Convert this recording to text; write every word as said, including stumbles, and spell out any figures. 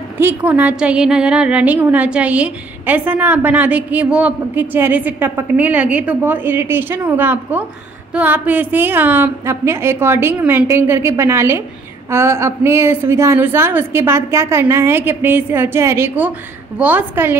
Thick होना चाहिए, ना ज़्यादा रनिंग होना चाहिए। ऐसा ना आप बना दें कि वो आपके चेहरे से टपकने लगे तो बहुत इरिटेशन होगा आपको। तो आप इसे अपने अकॉर्डिंग मेंटेन करके बना लें अपने सुविधा अनुसार। उसके बाद क्या करना है कि अपने इस चेहरे को वॉश कर लें।